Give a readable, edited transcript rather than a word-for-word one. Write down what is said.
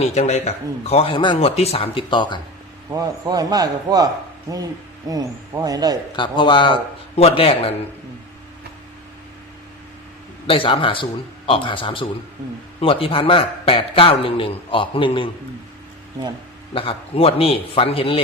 นี่จังใดก็ขอให้มางวดที่ 3 ติดต่อกัน ขอให้มาก็พอ ขอให้ได้ ครับ เพราะว่างวดแรกนั้นได้ 350 ออก 530 งวดที่ผ่านมา 8911 ออก 11 แม่น นะครับ งวดนี้ฝันเห็นเล